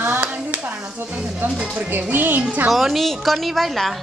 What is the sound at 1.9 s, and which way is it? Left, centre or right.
Speech, right.